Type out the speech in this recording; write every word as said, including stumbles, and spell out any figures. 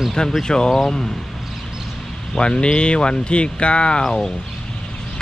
ท่านผู้ชม วันนี้วันที่เก้า